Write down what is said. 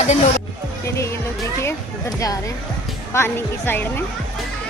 लोग चलिए ये लोग देखिए उधर जा रहे हैं पानी की साइड में।